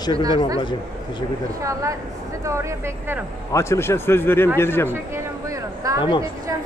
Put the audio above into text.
Teşekkür ederim ablacığım. Teşekkür ederim. İnşallah sizi de oraya beklerim. Açılışa söz vereyim, geleceğim. Açılışa gelin buyurun. Davet Tamam. edeceğim.